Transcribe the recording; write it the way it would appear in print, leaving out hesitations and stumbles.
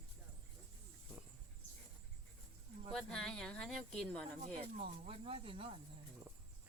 เพิ่นหาหยังหาแนวกินบ่น้ำเพชร หมองเพิ่นว่าสินอน